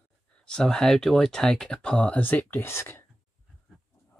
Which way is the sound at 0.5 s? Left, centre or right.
Centre.